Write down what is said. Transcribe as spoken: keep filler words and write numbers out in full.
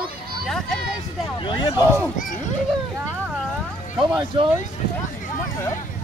Ja, en deze dame. Wil je Oh, tuurlijk. Ja. Kom maar, Joyce. Mag wel.